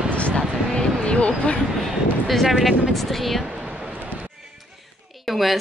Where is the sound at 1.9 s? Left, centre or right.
Centre.